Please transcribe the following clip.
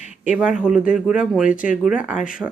এবার হলুদের গুঁড়া, মরিচের গুঁড়া আর